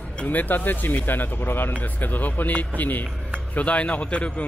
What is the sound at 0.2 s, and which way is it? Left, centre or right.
Speech, left.